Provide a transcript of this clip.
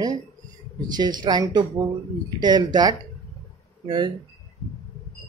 She is trying to tell that.